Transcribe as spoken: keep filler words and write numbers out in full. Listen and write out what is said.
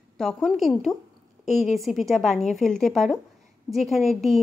তখন কিন্তু এই রেসিপিটা বানিয়ে ফেলতে পারো, যেখানে ডিম।